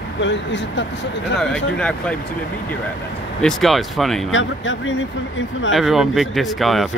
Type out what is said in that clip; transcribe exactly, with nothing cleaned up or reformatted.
Well, isn't that the exactly No, no, you now claim to be a media outlet. This guy's funny, man. Gather, gathering inf- information. Everyone big this guy up.